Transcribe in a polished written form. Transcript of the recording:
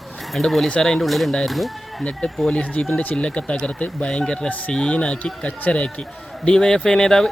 രണ്ട് പോലീസുകാർ അതിന്റെ ഉള്ളിലുണ്ടായിരുന്നു. എന്നിട്ട് പോലീസ് ജീപ്പിന്റെ ചില്ലൊക്കെ തകർത്ത് ഭയങ്കര സീനാക്കി കച്ചറയാക്കി. DYFI നേതാവ്.